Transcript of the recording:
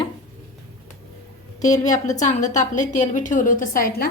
तेल बी आपलं चांगलं तापलंय, तेल बी ठेवलं होतं साईडला.